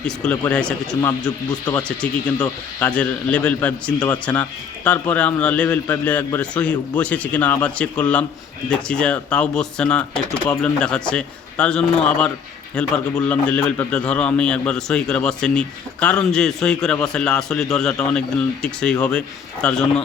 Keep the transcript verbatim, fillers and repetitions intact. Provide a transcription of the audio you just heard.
স্কুলে পড়ে এসে কিছু মাপজুপ বুঝতে পারছে ঠিকই, কিন্তু কাজের লেভেল পাইপ চিনতে পারছে না। তারপরে আমরা লেভেল পাইপলে একবারে সহি বসেছে কিনা আবার চেক করলাম, দেখছি যে তাও বসছে না, একটু প্রবলেম দেখাচ্ছে। তার জন্য আবার হেল্পারকে বললাম যে লেভেল পাইপটা ধরো, আমি একবার সহি করে বসছে নি, কারণ যে সহি করে বসাইলে আসলে দরজাটা অনেক দিন টিকসই হবে, তার জন্য।